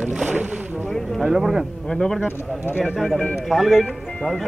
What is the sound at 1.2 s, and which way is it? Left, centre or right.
Speech, centre.